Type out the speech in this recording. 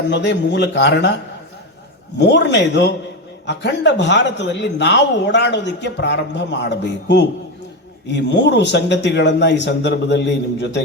ಅನ್ನೋದೇ ಮೂಲ ಕಾರಣ. ಮೂರನೇದು, ಅಖಂಡ ಭಾರತದಲ್ಲಿ ನಾವು ಓಡಾಡೋದಕ್ಕೆ ಪ್ರಾರಂಭ ಮಾಡಬೇಕು. ಈ ಮೂರು ಸಂಗತಿಗಳನ್ನು ಈ ಸಂದರ್ಭದಲ್ಲಿ ನಿಮ್ಮ ಜೊತೆ.